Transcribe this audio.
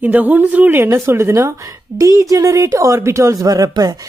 இந்த Hund's rule என்ன சொல்லுதுன்னா, டீஜெனரேட் ஆர்பிட்டால்ஸ் வர்றப்ப,